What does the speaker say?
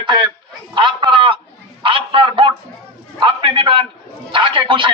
আপনারা আপনার ভোট আপনি দিবেন যাকে খুশি।